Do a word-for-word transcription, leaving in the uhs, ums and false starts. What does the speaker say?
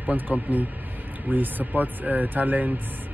Point Company. We support uh, talents.